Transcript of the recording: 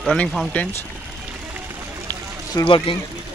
Running fountains, still working.